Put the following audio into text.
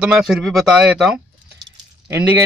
तो मैं फिर भी बता देता हूँ। इंडिकेटर।